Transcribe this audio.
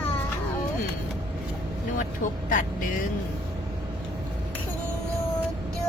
นวดทุบตัดดึง คือนู